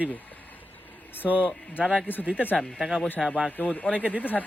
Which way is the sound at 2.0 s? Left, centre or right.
Left.